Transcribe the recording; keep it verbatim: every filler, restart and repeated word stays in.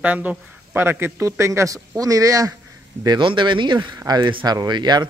Para que tú tengas una idea de dónde venir a desarrollar.